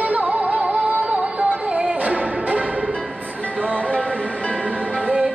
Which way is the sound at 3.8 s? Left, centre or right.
Left.